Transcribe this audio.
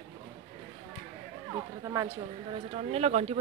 भित्र त मान्छे हुनुहुँदो रहेछ टन्नै। ल घन्टी।